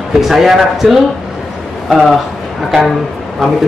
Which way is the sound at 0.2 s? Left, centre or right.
Centre.